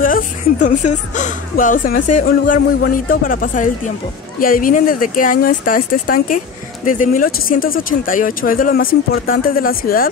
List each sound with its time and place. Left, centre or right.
0.0 s speech: left